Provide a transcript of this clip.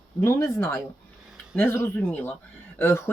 Ну, не знаю, не зрозуміла.